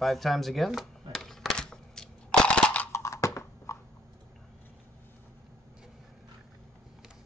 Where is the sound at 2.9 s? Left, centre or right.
Left.